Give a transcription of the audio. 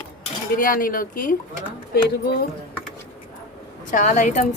బిర్యానీలోకి పెరుగు, చాలా ఐటమ్స్.